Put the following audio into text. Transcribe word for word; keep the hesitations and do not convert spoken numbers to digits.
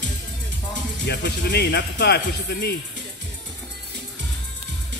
You gotta push at the knee, not the thigh. Push at the knee.